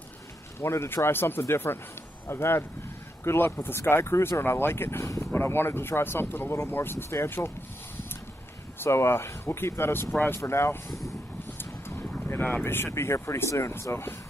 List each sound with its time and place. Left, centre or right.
0.6 s speech: left
5.0 s speech: left
5.3 s speech: left
8.7 s speech: left
10.1 s speech: left
10.4 s speech: left
12.4 s speech: left
12.8 s speech: left